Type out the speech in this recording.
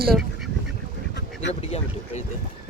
ഇതിനെ പിടിക്കാൻ പറ്റും എഴുത്ത്.